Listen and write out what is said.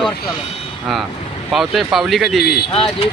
हां, पावतोय, पावली का देवी? हा, देवी.